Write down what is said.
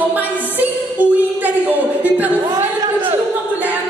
Mas sim o interior. E pelo ventre de uma mulher.